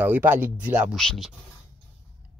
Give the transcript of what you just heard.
E pa li k di l a bouch li.